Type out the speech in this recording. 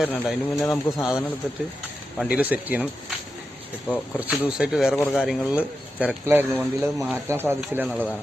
വരുന്നുണ്ട്. അതിന് മുന്നേ നമുക്ക് സാധനം എടുത്തിട്ട് വണ്ടിയിൽ സെറ്റ് ചെയ്യണം. ഇപ്പോൾ കുറച്ച് ദിവസമായിട്ട് വേറെ കുറേ കാര്യങ്ങളിൽ തിരക്കിലായിരുന്നു, വണ്ടിയിൽ അത് മാറ്റാൻ സാധിച്ചില്ല എന്നുള്ളതാണ്.